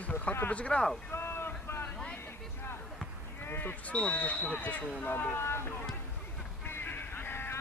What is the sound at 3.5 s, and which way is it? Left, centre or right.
Smoke detector, left.